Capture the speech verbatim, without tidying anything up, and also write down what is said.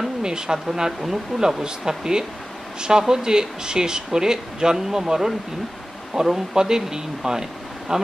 জন্মে সাধনার অনুকূল অবস্থা পেয়ে সহজে শেষ করে জন্ম মরণহীন পরমপদে লীন হয়।